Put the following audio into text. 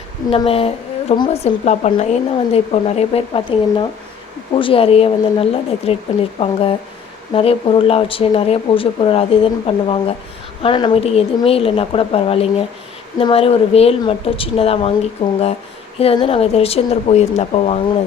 நம்ம ரொம்ப சிம்பிளாக பண்ணலாம். ஏன்னா வந்து இப்போ நிறைய பேர் பார்த்திங்கன்னா பூஜை அறையை வந்து நல்லா டெக்கரேட் பண்ணியிருப்பாங்க. நிறைய பொருள்லாம் வச்சு நிறைய பூஜை பொருள் அது இதுன்னு பண்ணுவாங்க. ஆனால் நம்மகிட்ட எதுவுமே இல்லைன்னா கூட பரவாயில்லைங்க, இந்த மாதிரி ஒரு வேல் மட்டும் சின்னதாக வாங்கிக்கோங்க. இதை வந்து நாங்கள் திருச்செந்தூர் போயிருந்தப்போ வாங்கினது.